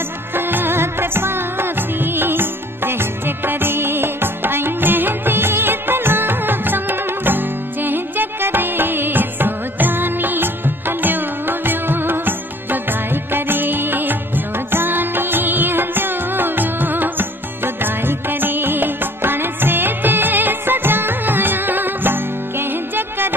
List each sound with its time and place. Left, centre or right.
0.5 s music of bollywood: right
13.1 s music: right